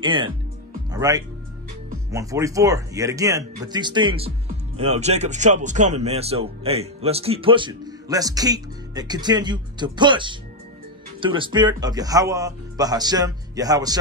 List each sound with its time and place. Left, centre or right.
0.0 s speech: centre